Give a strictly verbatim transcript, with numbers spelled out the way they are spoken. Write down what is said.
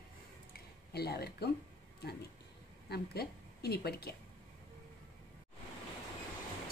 എല്ലാവർക്കും നന്ദി. നമുക്ക് ഇനി പഠിക്കാം.